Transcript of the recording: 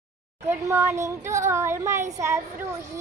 Good morning to all. Myself Ruhi.